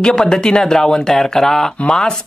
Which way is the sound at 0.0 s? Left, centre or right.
Centre.